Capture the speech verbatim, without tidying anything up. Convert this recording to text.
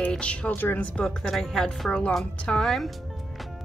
A children's book that I had for a long time.